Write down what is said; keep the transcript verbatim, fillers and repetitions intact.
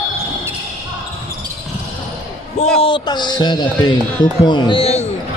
Putang Serapin, two points.